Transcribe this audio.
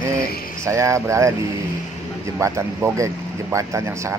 Ini saya berada di Jembatan Bogeg, jembatan yang sangat